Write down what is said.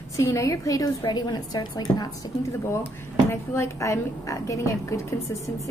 So you know your Playdough is ready when it starts like not sticking to the bowl, and I feel like I'm getting a good consistency.